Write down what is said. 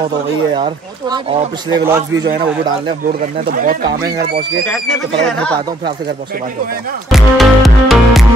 बहुत हो गई है यार, और पिछले व्लॉग्स भी जो है ना वो भी डालने अपलोड करना है, तो बहुत काम है घर पहुँच के। तो फटाफट घर आता हूँ, फिर आपसे घर पहुँच के बात करता हूँ।